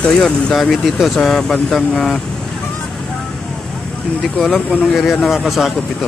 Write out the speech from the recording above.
Ito yun, dami dito sa bandang hindi ko alam kung anong area nakakasakop ito.